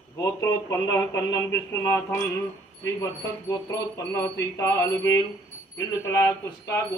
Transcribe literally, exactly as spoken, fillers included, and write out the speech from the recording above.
गोत्रोत्पन्न Kannan Vishwanatham Shri वत्सत गोत्रोत्पन्न Sita Alwel पिल्लतला कुशका।